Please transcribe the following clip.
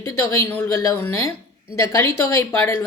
8 தொகை நூல்களில் ஒன்று. இந்த கலித்தொகை பாடல்.